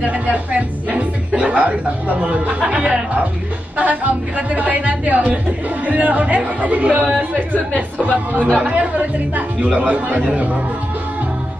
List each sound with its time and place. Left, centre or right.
0.0 s speech: right
8.5 s speech: centre
8.7 s speech: right